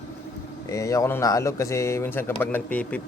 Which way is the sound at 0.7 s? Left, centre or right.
Centre.